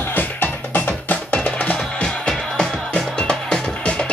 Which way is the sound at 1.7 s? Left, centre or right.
Centre.